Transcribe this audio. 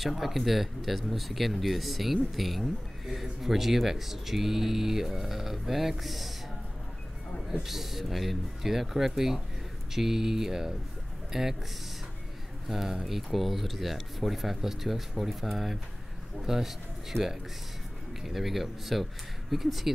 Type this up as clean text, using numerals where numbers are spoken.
Jump back into Desmos again and do the same thing for g of x. G of x. Oops, I didn't do that correctly. G of x equals, what is that? 45 plus 2x, 45 plus 2x. Okay, there we go. So we can see